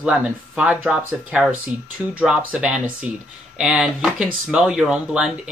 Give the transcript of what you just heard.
Lemon, 5 drops of Caroseed, 2 drops of aniseed, and you can smell your own blend.